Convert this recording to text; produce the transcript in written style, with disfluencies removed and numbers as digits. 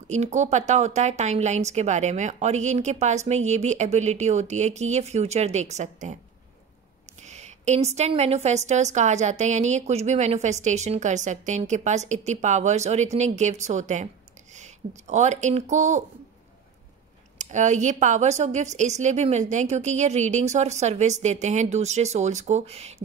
इनको पता होता है टाइमलाइंस के बारे में और ये इनके पास में ये भी एबिलिटी होती है कि ये फ्यूचर देख सकते हैं। इंस्टेंट मैनिफेस्टर्स कहा जाता है, यानी ये कुछ भी मैनिफेस्टेशन कर सकते हैं। इनके पास इतनी पावर्स और इतने गिफ्ट्स होते हैं और इनको ये पावर्स और गिफ्ट्स इसलिए भी मिलते हैं क्योंकि ये रीडिंग्स और सर्विस देते हैं दूसरे सोल्स को।